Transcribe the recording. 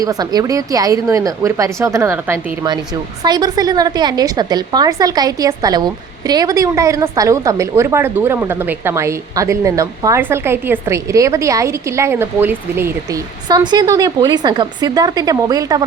ദിവസം എവിടെയൊക്കെയായിരുന്നു എന്ന് ഒരു പരിശോധന നടത്താൻ തീരുമാനിച്ചു. സൈബർ സെല്ല് നടത്തിയ അന്വേഷണത്തിൽ പാഴ്സൽ കയറ്റിയ സ്ഥലവും രേവതി ഉണ്ടായിരുന്ന സ്ഥലവും തമ്മിൽ ഒരുപാട് ദൂരമുണ്ടെന്ന് വ്യക്തമായി. അതിൽ നിന്നും പാഴ്സൽ കയറ്റിയ സ്ത്രീ രേവതി ആയിരിക്കില്ല എന്ന് പോലീസ് വിലയിരുത്തി. സംശയം തോന്നിയ പോലീസ് സംഘം സിദ്ധാർത്ഥിന്റെ മൊബൈൽ ടവർ